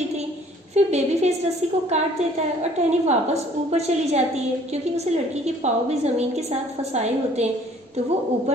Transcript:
थी। फिर baby face रस्सी को काट देता है और टहनी वापस ऊपर चली जाती है, क्योंकि उसे लड़की के पाँव भी ज़मीन के साथ फंसाए होते हैं, तो वो ऊपर।